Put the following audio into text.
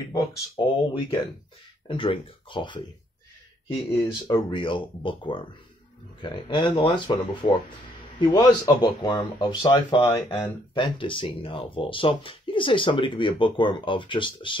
Books all weekend and drink coffee. He is a real bookworm. Okay, and the last one, number 4. He was a bookworm of sci-fi and fantasy novels. So you can say somebody could be a bookworm of just